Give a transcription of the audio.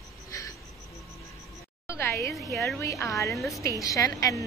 So guys, here we are in the station and